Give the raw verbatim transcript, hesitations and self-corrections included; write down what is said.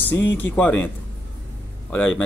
cinco e quarenta. Olha aí.